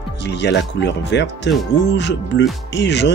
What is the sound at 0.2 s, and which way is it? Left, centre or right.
Speech, left.